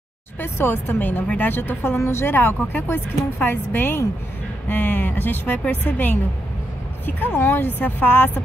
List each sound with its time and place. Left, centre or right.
0.4 s a woman's voice: left
1.2 s a woman's voice: left
1.5 s a woman's voice: left